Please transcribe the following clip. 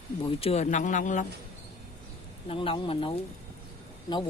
Buổi trưa nắng nóng lắm, nắng nóng mà nấu.